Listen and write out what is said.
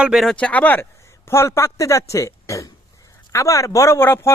বের হচ্ছে, আবার ফল পাকতে যাচ্ছে, আবার বড় বড় ফল।